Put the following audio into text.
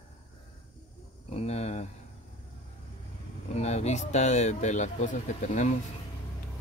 Una vista de las cosas que tenemos.